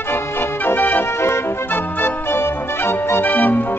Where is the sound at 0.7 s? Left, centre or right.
Left.